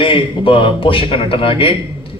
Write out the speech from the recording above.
ಒಬ್ಬ ಪೋಷಕ ನಟನಾಗಿ.